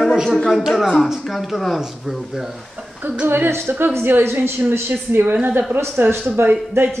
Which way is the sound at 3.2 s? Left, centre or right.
Right.